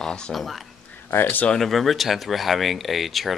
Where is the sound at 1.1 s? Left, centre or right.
Left.